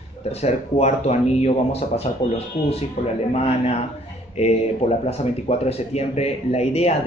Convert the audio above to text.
Tercer, cuarto anillo, vamos a pasar por los Cusis, por la Alemana, por la Plaza 24 de Septiembre. La idea